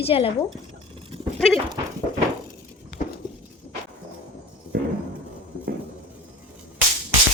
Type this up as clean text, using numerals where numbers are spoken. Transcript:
জ্বালাবো।